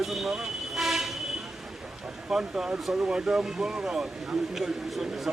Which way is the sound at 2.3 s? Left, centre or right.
Centre.